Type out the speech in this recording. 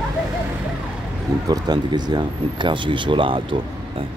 L'importante è che sia un caso isolato.